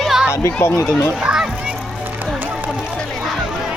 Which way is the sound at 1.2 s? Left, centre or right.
Centre.